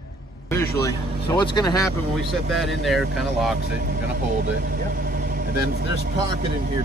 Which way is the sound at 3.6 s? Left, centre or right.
Right.